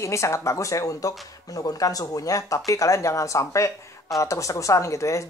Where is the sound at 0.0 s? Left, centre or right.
Left.